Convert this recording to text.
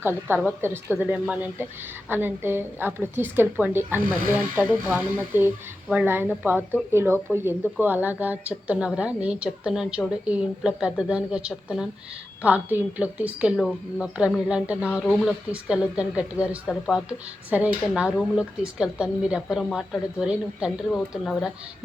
కళ్ళు తర్వాత తెరుస్తుందిలేమ్మా అని అంటే అప్పుడు తీసుకెళ్ళిపోండి అని మళ్ళీ అంటాడు భానుమతి వాళ్ళ ఆయన పార్థు. ఈలోపు ఎందుకు అలాగా చెప్తున్నావురా, నేను చెప్తున్నాను చూడు, ఈ ఇంట్లో పెద్దదానిగా చెప్తున్నాను, పార్థు ఇంట్లోకి తీసుకెళ్ళు ప్రమీళ అంటే నా రూమ్లోకి తీసుకెళ్ళొద్దని గట్టిగా అరుస్తాడు పార్థు. సరే అయితే నా రూమ్లోకి తీసుకెళ్తాను, మీరు ఎవ్వరూ మాట్లాడొద్దు, ఒరే నువ్వు తండ్రి అవుతున్నావురా,